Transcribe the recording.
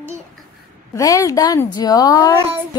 Well done, George.